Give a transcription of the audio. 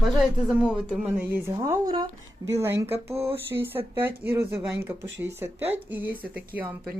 Бажаєте замовити, у мене є гаура, біленька по 65 і розовенька по 65, і є отакі ампельні.